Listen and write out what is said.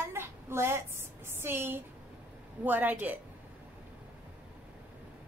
And let's see what I did.